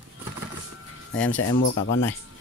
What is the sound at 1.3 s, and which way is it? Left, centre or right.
Speech, left.